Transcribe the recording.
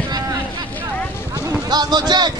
Calmo Jack!